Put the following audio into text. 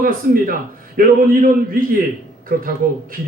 같습니다. 여러분, 이런 위기, 그렇다고.